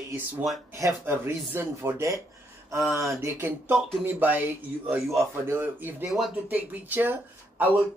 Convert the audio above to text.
Is what have a reason for that. They can talk to me by you are further. If they want to take picture, I will.